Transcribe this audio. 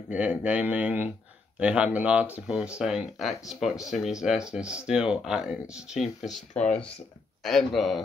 Gaming. They have an article saying Xbox Series S is still at its cheapest price ever.